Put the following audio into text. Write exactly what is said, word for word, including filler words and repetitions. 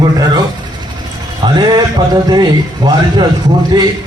కొట్టారు. అదే పద్ధతి వారిచ్చిన స్ఫూర్తి.